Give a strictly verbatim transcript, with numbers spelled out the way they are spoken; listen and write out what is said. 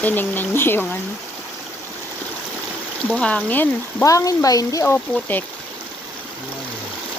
Tiningnan niya yung ano. Buhangin. Buhangin ba hindi o putik?